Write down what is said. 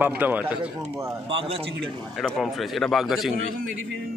পাবদা মাছ, বাগদা চিংড়ি, এটা পমফ্রেট, এটা বাগদা চিংড়ি।